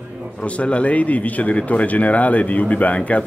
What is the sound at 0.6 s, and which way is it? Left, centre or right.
Speech, left.